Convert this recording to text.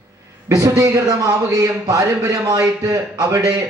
വിശുദ്ധീകൃതമാവുകയും പാരമ്പര്യമായിട്ട് അവിടെ.